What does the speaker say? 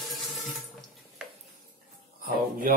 A udělám.